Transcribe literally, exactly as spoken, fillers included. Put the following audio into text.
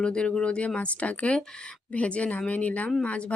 হলুদের গুঁড়ো দিয়ে মাছটাকে ভেজে নামিয়ে নিলাম। মাছ।